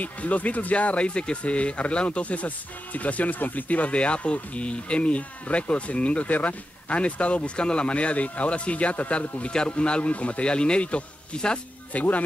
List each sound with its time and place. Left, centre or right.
0.0 s speech: left